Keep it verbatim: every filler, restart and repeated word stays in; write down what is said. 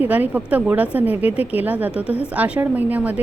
ठिकाणी फक्त गोडाचा नैवेद्य केला जातो. तसंच आषाढ महिन्यामध्ये.